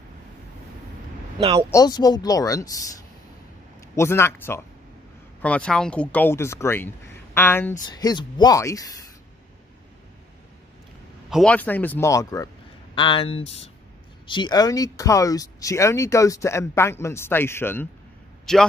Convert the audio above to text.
Now, Oswald Lawrence was an actor from a town called Golders Green, and his wife, her wife's name is Margaret, and she only goes to Embankment Station just